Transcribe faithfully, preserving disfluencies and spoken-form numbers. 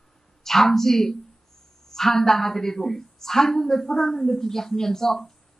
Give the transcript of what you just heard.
잠시 산다 하더라도 삶의 보람을 느끼게 하면서.